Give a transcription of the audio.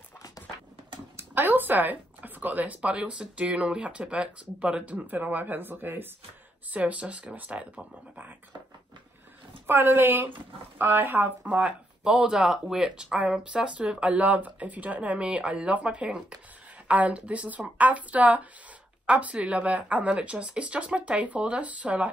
I forgot this, but I also do normally have Tippex, but it didn't fit on my pencil case, so it's just going to stay at the bottom of my bag. Finally, I have my folder, which I am obsessed with. I love, if you don't know me, I love my pink, and this is from Asda. Absolutely love it. And then it's just my day folder, so like